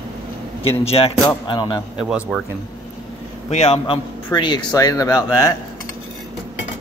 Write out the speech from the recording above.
Getting jacked up? I don't know. It was working. But yeah, I'm pretty excited about that.